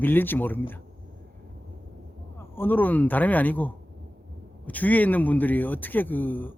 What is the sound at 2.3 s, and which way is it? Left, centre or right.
A man's voice, centre.